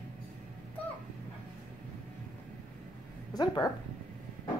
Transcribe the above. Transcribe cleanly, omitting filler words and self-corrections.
Was that a burp?